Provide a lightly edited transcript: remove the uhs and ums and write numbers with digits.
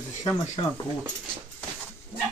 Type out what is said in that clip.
Chama shampoo.